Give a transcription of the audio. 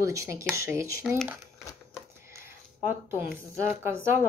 Желудочно-кишечный. Потом заказала.